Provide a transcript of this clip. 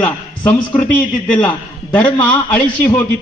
ಸಂಸ್ಕೃತಿ ಇದ್ದಿದ್ದಿಲ್ಲ, ಧರ್ಮ ಅಳಿಸಿ ಹೋಗಿತ್ತು.